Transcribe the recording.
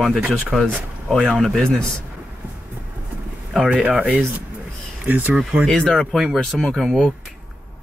Wanted just because I own a business? Or is there a point? Is there a point where someone can work?